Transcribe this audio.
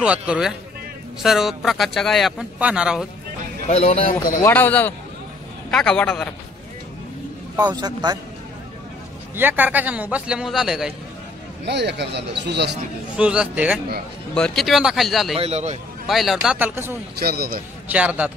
सुरुवात करूया. सर्व प्रकारच्या गाय आपण पाहणार आहोत. पहिला नाही आमचा. वाडाव जाऊ काका, वाडा जरा पाहू शकताय. एकार कशामुळे बसल्यामुळे झालंय काय? नाही, एकार झालं, सूज असते ते. सूज असते काय? हा. बर, किती वेळा खाली झालंय? पहिला रोय. पहिल्यावर दाताला कसं होईल? चार दात आहे. चार दात.